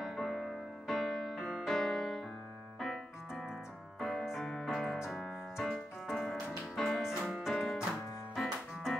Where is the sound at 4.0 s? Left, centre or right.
Centre.